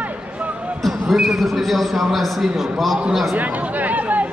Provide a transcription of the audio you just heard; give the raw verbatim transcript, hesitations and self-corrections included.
Выход за пределы ковра синего, балл красному.